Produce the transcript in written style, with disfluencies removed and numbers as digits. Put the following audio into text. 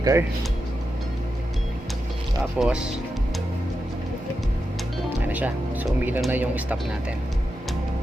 Tapos, ano siya. So, umilaw na yung stop natin.